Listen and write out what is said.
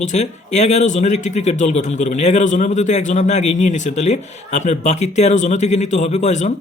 বলছে 11 জনের একটি ক্রিকেট দল গঠন করবেন। 11 জনের মধ্যে তো একজন আপনি আগেই নিয়ে নিয়েছেন, তাহলে আপনার বাকি 13 জনের থেকে নিতে হবে কয়জন?